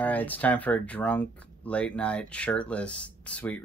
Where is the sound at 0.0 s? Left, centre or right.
Centre.